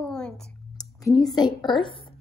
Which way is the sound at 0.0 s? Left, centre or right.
Centre.